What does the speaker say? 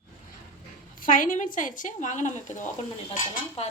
5 Nimitz ஆயிடுச்சு. வாங்க நம்ம இப்போ இதை ஓப்பன் பண்ணி பார்த்தலாம்.